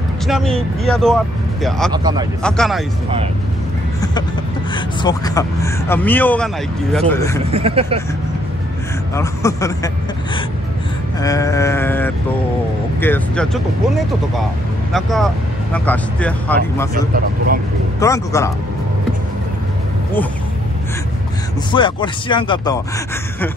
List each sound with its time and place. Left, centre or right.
0.3 s speech: centre
4.7 s a man's voice: centre
7.5 s speech: centre
9.1 s a man's voice: centre
11.1 s a man's voice: centre
14.9 s speech: centre
16.9 s speech: right
18.0 s a man's voice: centre
21.7 s a man's voice: centre